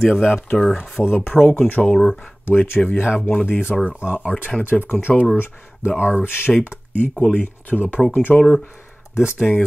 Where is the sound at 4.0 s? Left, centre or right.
Right.